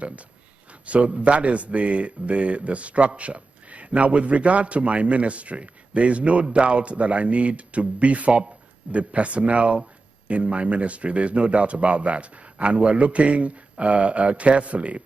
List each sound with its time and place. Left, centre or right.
0.8 s a man's voice: right